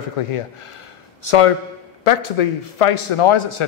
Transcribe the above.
Perfectly here. So back to the face and eyes, etc.